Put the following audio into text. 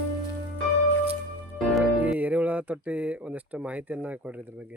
ಈ ಎರೆಹುಳ ತೊಟ್ಟಿ ಒಂದಿಷ್ಟು ಮಾಹಿತಿಯನ್ನು ಕೊಡ್ರಿ ಇದ್ರ ಬಗ್ಗೆ.